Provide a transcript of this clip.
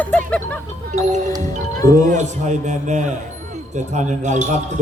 รู้ว่าใช่แน่ๆ จะทำอย่างไรครับ